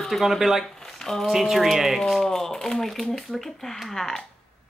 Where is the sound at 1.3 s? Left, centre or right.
Centre.